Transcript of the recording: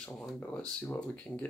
One, but let's see what we can get.